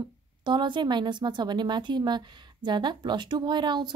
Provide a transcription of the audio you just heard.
तल चाहिँ माइनसमा छ भने माथिमा जाँदा +2 भएर आउँछ।